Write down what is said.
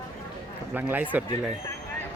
กำลังไลฟ์สดอยู่เลย